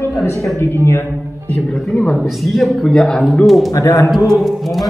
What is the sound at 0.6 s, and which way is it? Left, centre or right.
Speech, left.